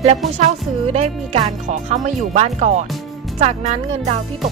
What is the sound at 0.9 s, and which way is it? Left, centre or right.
Speech, right.